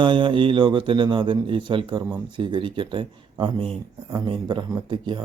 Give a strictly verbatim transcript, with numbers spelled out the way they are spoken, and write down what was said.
ഈ ലോകത്തിന്റെ നാഥൻ ഈ സൽക്കർമ്മം സ്വീകരിക്കട്ടെ. ആമീൻ ആമീൻ. ബിറഹ്മത്തിക.